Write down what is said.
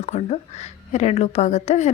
ಎರಡು ಲೂಪ್ ಆಗುತ್ತೆ.